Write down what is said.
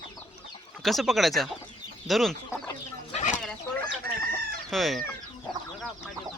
कसं पकडायचा? धरून? होय.